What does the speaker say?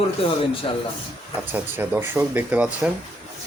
করতে হবে ইনশাল্লাহ। আচ্ছা আচ্ছা, দর্শক দেখতে পাচ্ছেন।